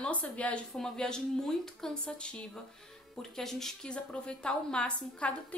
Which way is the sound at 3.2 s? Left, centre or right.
Centre.